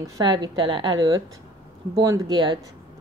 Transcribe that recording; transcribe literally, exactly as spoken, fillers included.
Felvitele előtt bondgélt.